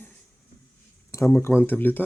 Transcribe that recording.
Гамма-кванти влітають.